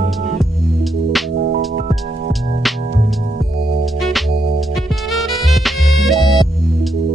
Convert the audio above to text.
(no speech)